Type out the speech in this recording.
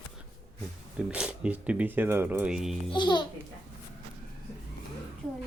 ಇಷ್ಟು ಬಿಸಿ ಅದಾವರು ಈ.